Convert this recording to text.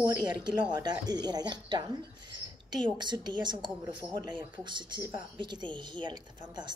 Er glada i era hjärtan, det är också det som kommer att få hålla er positiva, vilket är helt fantastiskt.